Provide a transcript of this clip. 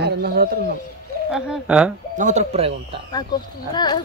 Nosotros no. Ajá. Nosotros preguntamos. Acostumbrados.